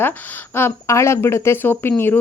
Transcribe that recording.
ಹಾಳಾಗ್ಬಿಡುತ್ತೆ ಸೋಪಿನ ನೀರು.